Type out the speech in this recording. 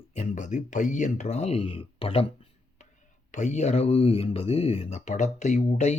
என்பது பை என்றால் படம், பையரவு என்பது இந்த படத்தை உடை.